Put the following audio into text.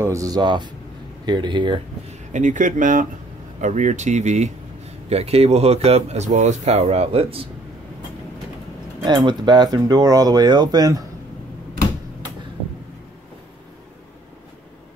Closes off here to here. And you could mount a rear TV. Got cable hookup as well as power outlets. And with the bathroom door all the way open,